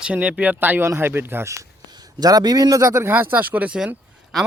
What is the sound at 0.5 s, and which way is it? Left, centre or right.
Speech, right.